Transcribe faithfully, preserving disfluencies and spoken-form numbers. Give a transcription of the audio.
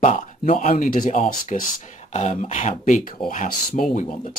But not only does it ask us um, how big or how small we want the